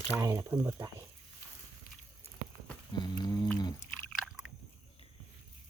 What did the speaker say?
ตายนะเพิ่นบ่ตาย